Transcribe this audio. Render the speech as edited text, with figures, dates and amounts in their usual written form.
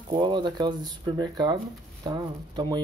Cola daquelas de supermercado, tá? Tamanho.